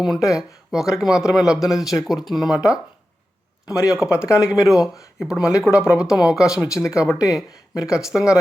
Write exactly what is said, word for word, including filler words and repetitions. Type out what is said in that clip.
ఉంటే ఒకరికి మాత్రమే లబ్ధి అనేది చేకూరుతుందన్నమాట. మరి యొక్క పథకానికి మీరు ఇప్పుడు మళ్ళీ కూడా ప్రభుత్వం అవకాశం ఇచ్చింది కాబట్టి మీరు ఖచ్చితంగా.